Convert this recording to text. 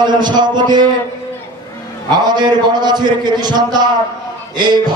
সভাপতি, আমাদের বড়গাছির কৃতি সন্তান, এই।